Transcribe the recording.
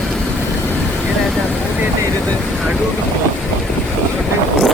ഇങ്ങനെ തന്നെ റോഡിൽ തന്നെ ഇരുന്ന് നടുവൊക്കെ പോകും. അതുകൊണ്ട്.